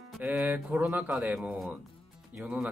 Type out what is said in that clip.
コロナ禍でもう世の